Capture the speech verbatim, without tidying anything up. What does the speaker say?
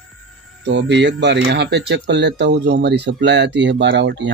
तो अभी एक बार यहाँ पे चेक कर लेता हूँ जो हमारी सप्लाई आती है बारह वोल्ट।